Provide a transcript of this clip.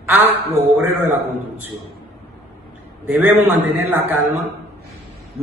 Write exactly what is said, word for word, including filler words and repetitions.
A los obreros de la construcción. Debemos mantener la calma.